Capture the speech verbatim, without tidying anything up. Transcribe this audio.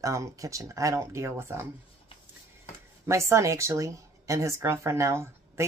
um, kitchen. I don't deal with them. My son, actually, and his girlfriend now, they